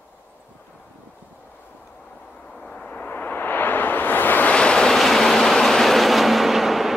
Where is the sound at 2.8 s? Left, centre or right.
Left.